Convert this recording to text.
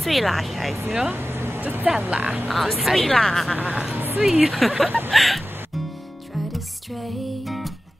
水啦是啥意思？ You know，就赞啦。啊，水啦。水。 Try to stray.